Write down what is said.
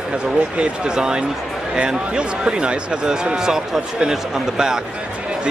Has a roll cage design and feels pretty nice, has a sort of soft touch finish on the back.